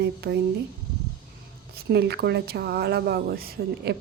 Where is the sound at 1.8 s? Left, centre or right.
Right.